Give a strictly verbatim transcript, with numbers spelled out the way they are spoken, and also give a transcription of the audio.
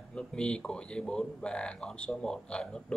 nốt mi của dây bốn và ngón số một ở nốt đô.